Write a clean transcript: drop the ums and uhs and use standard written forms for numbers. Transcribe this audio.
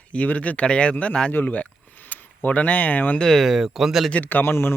இவருக்கு கிடையாதுன்னு தான் நான் சொல்லுவேன். உடனே வந்து கொந்தளிச்சிட்டு கமெண்ட்.